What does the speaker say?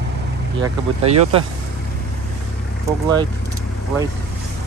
Якобы Toyota Fog Light.